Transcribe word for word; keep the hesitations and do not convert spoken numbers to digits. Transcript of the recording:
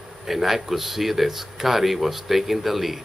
And I could see that Scotty was taking the lead.